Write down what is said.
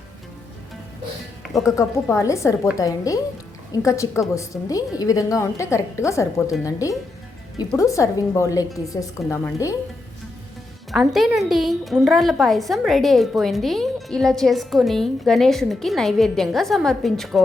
ఒక కప్పు పాలే సరిపోతాయండి, ఇంకా చిక్కగా వస్తుంది. ఈ విధంగా ఉంటే కరెక్ట్గా సరిపోతుందండి. ఇప్పుడు సర్వింగ్ బౌల్లోకి తీసేసుకుందామండి. అంతేనండి, ఉండ్రాళ్ళ పాయసం రెడీ అయిపోయింది. ఇలా చేసుకొని గణేషునికి నైవేద్యంగా సమర్పించుకో.